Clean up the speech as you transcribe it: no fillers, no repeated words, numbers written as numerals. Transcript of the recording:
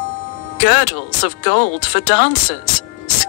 Girdles of gold for dancers.